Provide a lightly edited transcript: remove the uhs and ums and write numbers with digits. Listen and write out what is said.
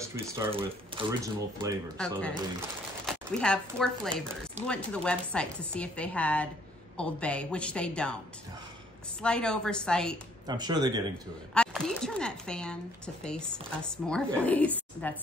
We start with original flavors. Okay. So that we have 4 flavors. We went to the website to see if they had Old Bay, which they don't. Slight oversight. I'm sure they're getting to it. Can you turn that fan to face us more, please? That's